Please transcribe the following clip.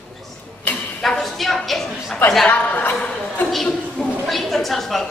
La qüestió és penjar-la i omplir tots els balcons.